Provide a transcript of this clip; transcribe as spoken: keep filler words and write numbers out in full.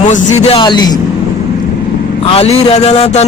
মসজিদে আলী, আলী রাজালা।